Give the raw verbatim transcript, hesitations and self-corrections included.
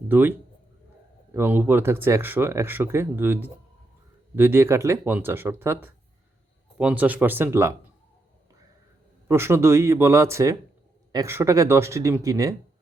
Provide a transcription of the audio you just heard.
দুই এবং উপরে থাকছে একশো, একশোকে দুই দুই দিয়ে কাটলে পঞ্চাশ, অর্থাৎ পঞ্চাশ পার্সেন্ট লাভ। প্রশ্ন দুই বলা আছে, একশো টাকায় দশটি ডিম কিনে।